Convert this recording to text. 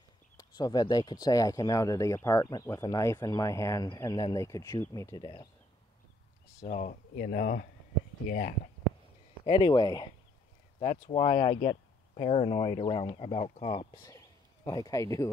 So that they could say I came out of the apartment with a knife in my hand and then they could shoot me to death. So, you know, yeah. Anyway, that's why I get paranoid around about cops like I do.